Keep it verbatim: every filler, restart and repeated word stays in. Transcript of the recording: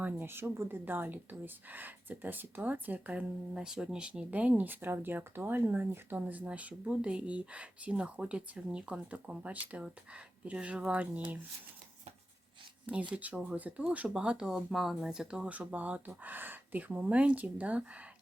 Що буде далі? Тобто це та ситуація, яка на сьогоднішній день і справді актуальна, ніхто не знає, що буде, і всі знаходяться в неком такому, бачите, от переживанні. Із-за чого? Із-за того, що багато обману, із-за того, що багато тих моментів, да,